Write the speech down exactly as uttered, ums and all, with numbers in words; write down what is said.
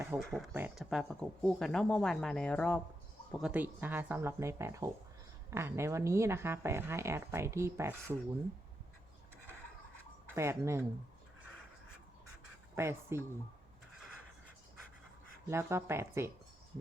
หก หก แปด จะไปประกบคู่กันเนาะเมื่อวานมาในรอบปกตินะคะสำหรับใน แปดหก อ่ะในวันนี้นะคะแปดให้แอดไปที่ แปดศูนย์ แปดหนึ่ง แปดสี่ แล้วก็ แปดเจ็ด